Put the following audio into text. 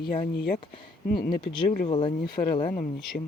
Я ніяк не підживлювала ні фереленом, нічим.